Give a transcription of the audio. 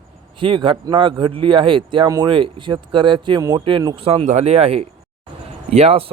ही घटना घडली आहे. त्यामुळे शेतकऱ्याचे मोठे नुकसान झाले आहे. या.